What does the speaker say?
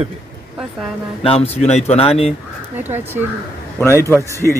Poa sana. Naam, sijui unaitwa nani? Naitwa Chili. Unaitwa Chili.